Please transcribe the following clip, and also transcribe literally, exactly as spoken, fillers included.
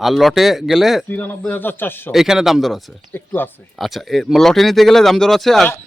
আর লটে গেলে? তিরানব্বই হাজার চারশো। এখানে দাম দর আছে? একটু আছে। আচ্ছা, এ- লটে নিতে গেলে দাম দর আছে আর।